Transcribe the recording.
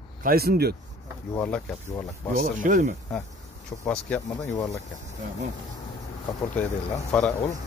Kaysın diyor. Yuvarlak yap, yuvarlak. Bastırma. Yuvarlak şöyle mi? Ha. Çok baskı yapmadan yuvarlak yap. Tamam. Kaportaya değil lan. Fara oğlum.